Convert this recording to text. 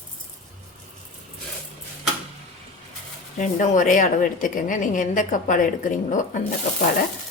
ரெண்டும் ஒரே அளவு எடுத்துக்கோங்க. நீங்கள் எந்த கப்பால் எடுக்கிறீங்களோ அந்த கப்பால்.